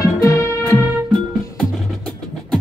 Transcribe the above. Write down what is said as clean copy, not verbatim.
(no speech)